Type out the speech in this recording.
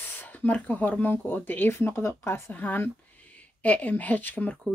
Marka hormoonka uu daciif noqdo, qaas ahaan AMH-ka markuu.